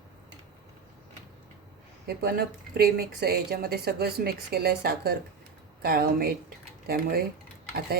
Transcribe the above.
हे पण प्रीमिक्स आहे, याच्यामध्ये सगळंच मिक्स केलं आहे, साखर, काळं मीठ, त्यामुळे आता.